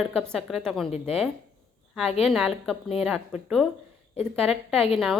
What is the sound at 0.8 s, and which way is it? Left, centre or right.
Speech, left.